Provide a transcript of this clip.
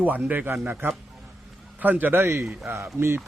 วันด้วยกันนะครับ ท่านจะได้มี